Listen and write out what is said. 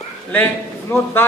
לבנות בית.